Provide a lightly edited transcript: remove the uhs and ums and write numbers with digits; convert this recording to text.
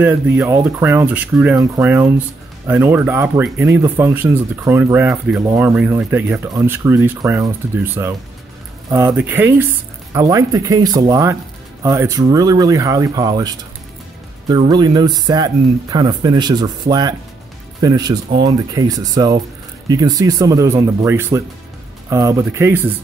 All the crowns are screw down crowns. In order to operate any of the functions of the chronograph, the alarm, or anything like that, you have to unscrew these crowns to do so. The case, I like the case a lot. It's really, really highly polished. There are really no satin kind of finishes or flat finishes on the case itself. You can see some of those on the bracelet, but the case is